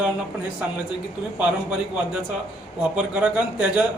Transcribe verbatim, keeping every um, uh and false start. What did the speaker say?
पण हेच सांगायचं आहे की तुम्ही पारंपरिक वाद्याचा वापर करा, कारण त्याच्या.